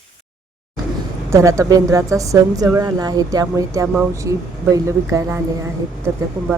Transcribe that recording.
तर आता बेंद्राचा सण जवळ आला आहे, त्यामुळे त्या मावशी बैल विकायला आले आहेत. तर त्या कुंभार.